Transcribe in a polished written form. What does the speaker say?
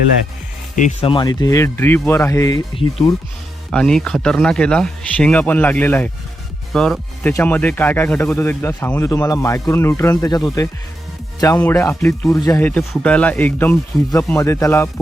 आहे एक समान. इथे हे ड्रीपवर आहे ही तूर आणि खतरनाक याला शेंगा पण लागलेला आहे. तर त्याच्यामध्ये काय काय घटक होते ते एकदा सांगून देतो तुम्हाला. मायक्रो न्यूट्रन त्याच्यात होते, त्यामुळे आपली तूर जी आहे ते फुटायला एकदम झिजपमध्ये त्याला.